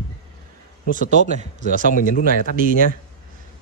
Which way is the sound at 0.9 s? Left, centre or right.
Right.